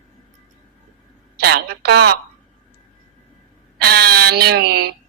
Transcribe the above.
จ้ะ แล้วก็ 1